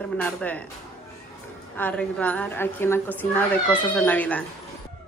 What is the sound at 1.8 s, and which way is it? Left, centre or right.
A woman's voice, centre.